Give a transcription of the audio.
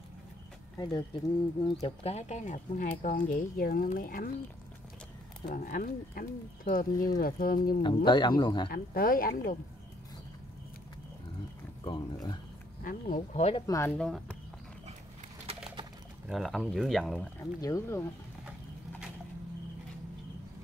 Phải được chừng chục cái nào cũng hai con vậy hết trơn mới ấm. Còn ấm ấm thơm như là thơm như ấm tới ấm luôn hả? Ấm tới ấm luôn. Đó, một con nữa. Ấm ngủ khỏi đắp mền luôn á. Đó là ấm dữ dằn luôn á. Ấm dữ luôn á.